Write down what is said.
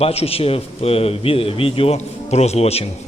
Бачучи відео про злочин.